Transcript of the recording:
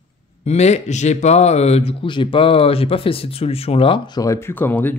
Mais j'ai pas, du coup, j'ai pas fait cette solution-là. J'aurais pu commander.